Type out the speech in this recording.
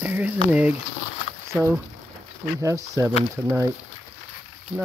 There is an egg. So we have 7 tonight.